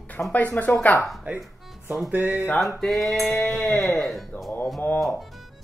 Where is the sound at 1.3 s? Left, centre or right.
Right.